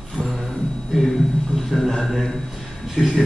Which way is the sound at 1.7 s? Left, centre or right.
Centre.